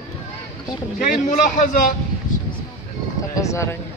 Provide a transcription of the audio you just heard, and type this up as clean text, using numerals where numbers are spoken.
كاين ملاحظة. Та базара нет.